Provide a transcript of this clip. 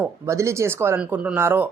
బదిలీ చేసుకోవాలనుకుంటున్నారో.